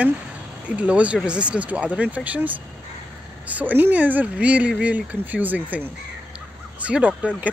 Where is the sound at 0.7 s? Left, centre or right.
Centre.